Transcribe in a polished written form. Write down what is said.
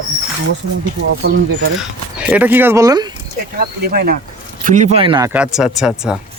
2 বছরের মধ্যে ফলন দিতে পারে। এটা কি গাছ বললেন? এটা ফিলিপাইন আখ। ফিলিপাইন আখ, আচ্ছা আচ্ছা আচ্ছা।